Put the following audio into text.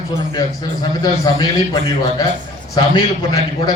சொல்ல முடியாது. சில சமயத்தில் சமையலையும் பண்ணிடுவாங்க. சமையல் பண்ணாட்டி கூட.